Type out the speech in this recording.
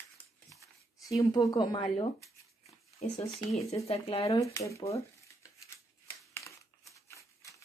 Sí, un poco malo. Eso sí, eso está claro. F por.